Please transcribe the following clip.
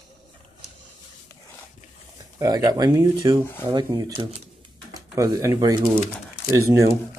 I got my Mewtwo. I like Mewtwo. For anybody who is new.